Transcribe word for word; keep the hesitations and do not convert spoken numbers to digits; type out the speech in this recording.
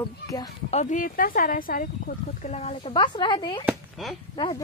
हो गया। अभी इतना सारा है, सारे को खोद खोद के लगा लेते। बस रह दे, रह दे।